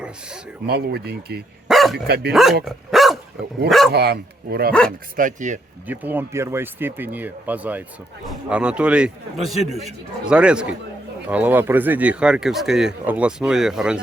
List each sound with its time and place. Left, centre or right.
0.7 s speech: right
1.6 s dog: centre
2.0 s speech: right
2.3 s speech: centre
2.6 s dog: centre
3.7 s speech: centre
3.9 s speech: right
5.9 s speech: centre